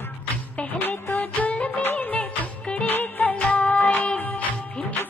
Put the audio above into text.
पहले तो जुल्मी ने पकड़ी कलाई, फिर।